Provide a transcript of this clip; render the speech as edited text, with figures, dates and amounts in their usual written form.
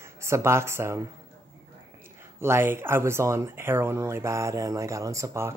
Suboxone. Like, I was on heroin really bad and I got on Suboxone.